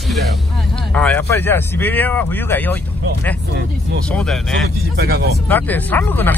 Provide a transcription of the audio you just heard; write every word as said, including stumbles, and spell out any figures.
好きだよ。はいはい。ああ、やっぱりじゃあシベリアは冬が良いと。ね。そうです。もうそうだよね。その記事いっぱい書こう。だって寒くな